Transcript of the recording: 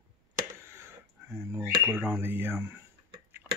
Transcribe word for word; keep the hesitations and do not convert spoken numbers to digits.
And we'll put it on the um,